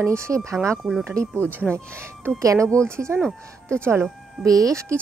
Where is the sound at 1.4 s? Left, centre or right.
Left.